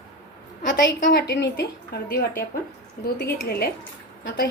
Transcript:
आता एका वाटीने इथे अर्धी वाटी आपण दूध घेतलेलं आहे. आता.